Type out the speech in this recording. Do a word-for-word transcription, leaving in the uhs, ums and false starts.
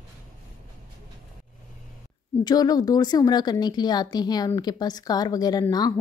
जो लोग दूर से उम्रा करने के लिए आते हैं और उनके पास कार वगैरह ना हो।